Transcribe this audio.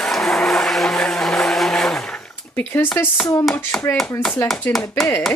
Because there's so much fragrance left in the base,